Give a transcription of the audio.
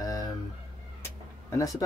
And that's about